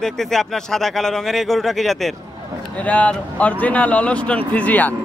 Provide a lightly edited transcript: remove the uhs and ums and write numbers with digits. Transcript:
দেখতেছি আপনার সাদা কালো রঙের এই গরুটা কি জাতের? এটা অরিজিনাল হলস্টন ফ্রিজিয়ান।